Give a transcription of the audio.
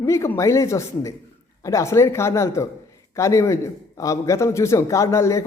మీకు మైలేజ్ వస్తుంది. అంటే అసలైన కారణాలతో. కానీ గతంలో చూసాం, కారణాలు లేకుండా.